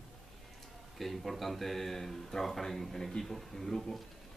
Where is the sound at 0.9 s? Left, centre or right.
Centre.